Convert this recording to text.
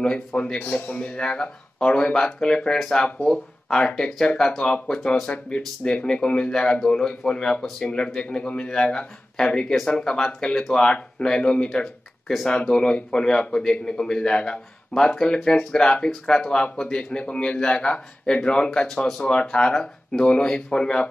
ही phone देखने को मिल जाएगा। और वही बात कर ले फ्रेंड्स आपको आर्किटेक्चर का, तो आपको 64 बिट्स देखने को मिल जाएगा, दोनों ही फोन में आपको सिमिलर देखने को मिल जाएगा। फैब्रिकेशन का बात कर ले तो 8 नैनोमीटर के साथ दोनों ही फोन में आपको देखने को मिल जाएगा। बात कर ले फ्रेंड्स ग्राफिक्स का, तो आपको देखने को मिल जाएगा एड्रॉन का 618 दोनों ही फोन में।